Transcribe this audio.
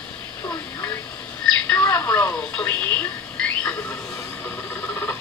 Drum roll, please.